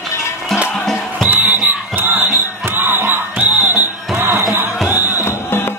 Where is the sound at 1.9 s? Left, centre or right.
Right.